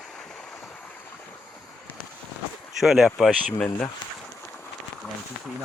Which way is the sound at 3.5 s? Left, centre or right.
Left.